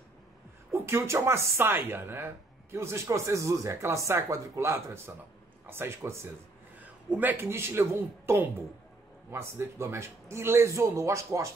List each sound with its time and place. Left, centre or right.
0.7 s speech: right
7.3 s speech: right